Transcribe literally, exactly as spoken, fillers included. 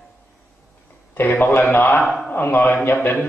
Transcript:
Thì một lần nọ ông ngồi nhập định.